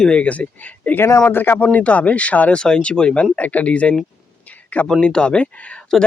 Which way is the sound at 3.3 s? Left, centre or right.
Left.